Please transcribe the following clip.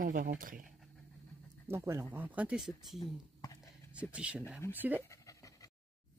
On va rentrer. Donc voilà, on va emprunter ce petit chemin. Vous me suivez?